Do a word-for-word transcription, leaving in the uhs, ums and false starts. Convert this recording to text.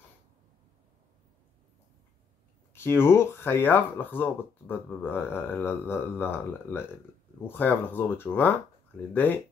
כי הוא חייב לחזור, הוא חייב לחזור בתשובה על ידי.